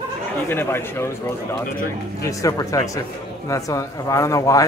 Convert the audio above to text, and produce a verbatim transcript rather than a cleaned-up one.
Even if I chose Rosinante, He still protects it. That's uh, I don't know why.